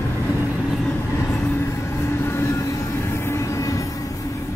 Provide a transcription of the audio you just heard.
(no speech)